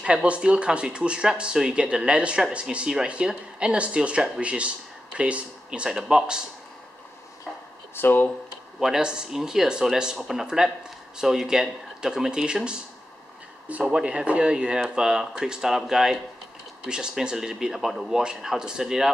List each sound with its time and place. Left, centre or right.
0.0 s speech: centre
7.9 s speech: left
8.7 s speech: centre
13.8 s speech: centre